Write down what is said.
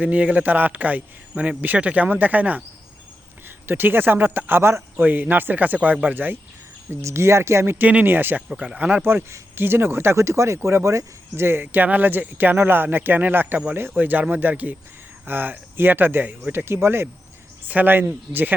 নিয়ে গেলে তারা আটকায়, মানে বিষয়টা কেমন দেখায় না। তো ঠিক আছে, আমরা আবার ওই নার্সের কাছে কয়েকবার যাই, গিয়ে আর কি আমি টেনে নিয়ে আসি এক প্রকার। আনার পর কী যেন ঘোতাঘুতি করে করে পরে যে ক্যানোলা, যে ক্যানোলা না ক্যানেলা একটা বলে, ওই যার মধ্যে আর কি ইয়াটা দেয়, ওইটা কি বলে, স্যালাইন যেখানে।